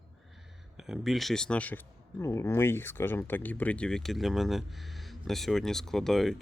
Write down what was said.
Більшість наших, ну, моїх, скажімо так, гібридів, які для мене на сьогодні складають.